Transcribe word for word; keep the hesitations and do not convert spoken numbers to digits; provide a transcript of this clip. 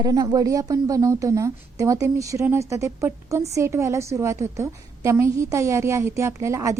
कारण वडी आपण बनवतो ना तेव्हा ते मिश्रण असतं ते पटकन सेट व्हायला सुरुवात होतं, त्यामुळे ही तयारी आहे ती आपल्याला आधी.